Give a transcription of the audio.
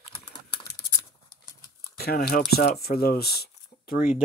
Kind of helps out for those 3